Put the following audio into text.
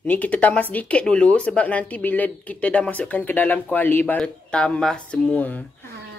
Ni kita tambah sedikit dulu sebab nanti bila kita dah masukkan ke dalam kuali baru tambah semua.